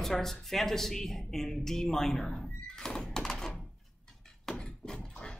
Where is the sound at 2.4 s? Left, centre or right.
Centre.